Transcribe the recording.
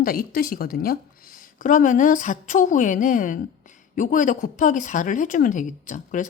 이 뜻이거든요. 그러면은 4초 후에는 요거에다 곱하기 4를 해주면 되겠죠. 그래서.